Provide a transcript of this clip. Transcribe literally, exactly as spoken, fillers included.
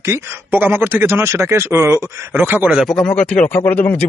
কি পোকামাকড় থেকে যেন সেটাকে আহ, রক্ষা করা যায়, পোকামাকড় থেকে রক্ষা করা যায় এবং।